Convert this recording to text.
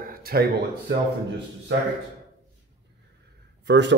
Table itself in just a second. First, I